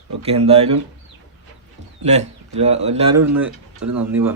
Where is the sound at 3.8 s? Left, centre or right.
Right.